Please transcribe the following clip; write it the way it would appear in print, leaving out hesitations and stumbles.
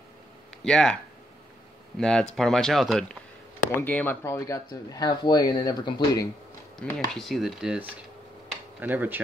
Yeah, that's part of my childhood. One game I probably got to halfway and then never completing. Let me actually see the disc. I never checked.